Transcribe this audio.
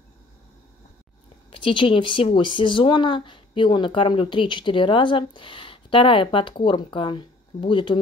В течение всего сезона пионы кормлю 3-4 раза. Вторая подкормка будет у